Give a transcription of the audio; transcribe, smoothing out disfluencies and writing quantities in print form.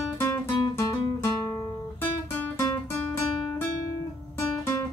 (no speech)